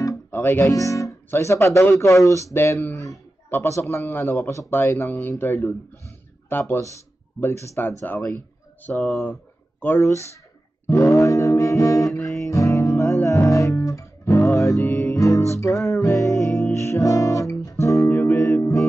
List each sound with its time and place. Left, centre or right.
0.3 s speech: left
0.7 s speech: left
9.3 s a sound: left
10.9 s music: left
18.0 s music: left